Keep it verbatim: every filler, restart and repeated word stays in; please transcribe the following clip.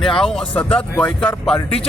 आनी हांव सदांच गोंयकार पार्टीचे.